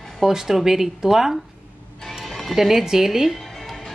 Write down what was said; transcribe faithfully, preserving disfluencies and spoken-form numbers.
Ho strawberry tuang. Ida ne jelly.